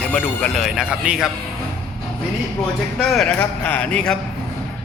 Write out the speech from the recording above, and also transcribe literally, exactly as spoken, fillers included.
ดี๋ยวมาดูกันเลยนะครับนี่ครับ มินิโปรเจคเตอร์นะครับอ่านี่ครับ